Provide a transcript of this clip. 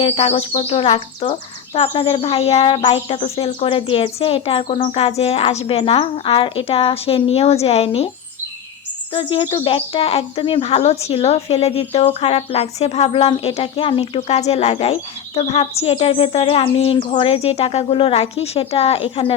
কাগজপত্র রাখতো। তো আপনাদের ভাইয়ার বাইকটা তো সেল করে দিয়েছে, এটা আর কোনো কাজে আসবে না, আর এটা সে নিয়েও যায়নি। তো যেহেতু ব্যাগটা একদমই ভালো ছিল, ফেলে দিতেও খারাপ লাগছে, ভাবলাম এটাকে আমি একটু কাজে লাগাই। তো ভাবছি এটার ভেতরে আমি ঘরে যে টাকাগুলো রাখি সেটা এখানে।